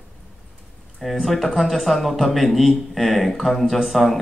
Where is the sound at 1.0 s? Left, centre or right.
Centre.